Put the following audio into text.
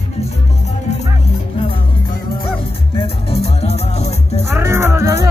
¡Arriba los de